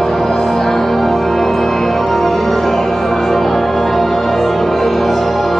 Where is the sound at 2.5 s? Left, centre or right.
Left.